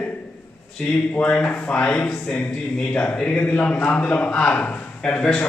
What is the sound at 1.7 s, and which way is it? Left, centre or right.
Speech, centre.